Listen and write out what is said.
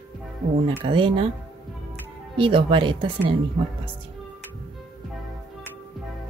Una cadena y dos varetas en el mismo espacio.